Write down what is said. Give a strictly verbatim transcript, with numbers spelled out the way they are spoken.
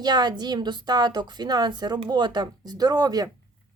Дім, достаток, фінанси, робота, здоров'я.